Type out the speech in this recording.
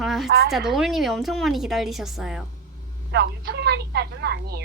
아, 진짜 노을님이 엄청 많이 기다리셨어요. 근데 엄청 많이까지는 아니에요.